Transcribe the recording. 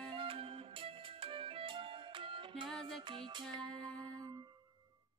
Nazaki-chan.